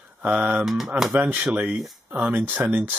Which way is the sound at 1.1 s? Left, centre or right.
Right.